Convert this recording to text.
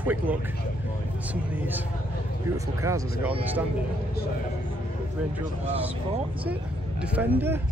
Quick look at some of these beautiful cars that they've got on the stand here. Range Rover Sport, is it? Defender?